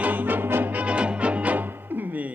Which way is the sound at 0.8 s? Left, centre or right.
Right.